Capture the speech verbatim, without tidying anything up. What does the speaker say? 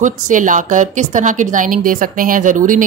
खुद से लाकर किस तरह की डिज़ाइनिंग दे सकते हैं। ज़रूरी नहीं।